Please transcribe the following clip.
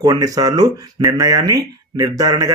కొన్నిసార్లు నిర్ణయాన్ని నిర్ధారణగా.